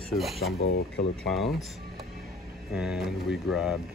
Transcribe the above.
This is Jumbo Killer Klowns, and we grabbed